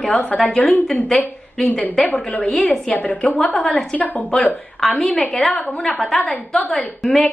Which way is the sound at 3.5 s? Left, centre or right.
Centre.